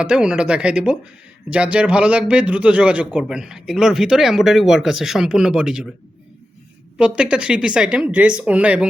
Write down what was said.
ওনাটা দেখাই দিব। যার যার ভালো লাগবে দ্রুত যোগাযোগ করবেন। এগুলোর ভিতরে এমব্রয়ডারি ওয়ার্ক আছে সম্পূর্ণ বডি জুড়ে। প্রত্যেকটা three piece item, dress, ওড়না এবং